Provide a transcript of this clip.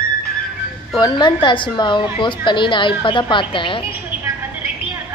1 month ஆச்சுமா அவங்க post பண்ணி, நான் இப்போ தான் பார்த்தேன்.